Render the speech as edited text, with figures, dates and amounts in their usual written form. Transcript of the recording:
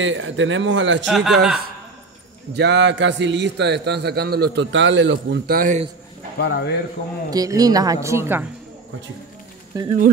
Tenemos a las chicas ya casi listas, están sacando los totales, los puntajes para ver cómo. Qué linda esa chica.